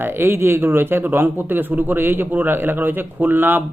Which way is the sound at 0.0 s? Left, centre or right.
Right.